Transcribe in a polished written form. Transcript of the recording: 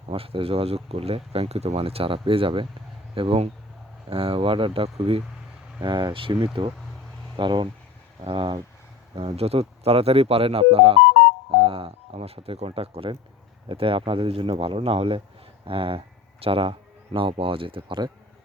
আমার সাথে যোগাযোগ করলে কাঙ্ক্ষিত মানে চারা পেয়ে যাবে। এবং অর্ডারটা খুবই সীমিত, কারণ যত তাড়াতাড়ি পারেন আপনারা আমার সাথে কন্ট্যাক্ট করেন, এতে আপনাদের জন্য ভালো, না হলে চারা নাও পাওয়া যেতে পারে।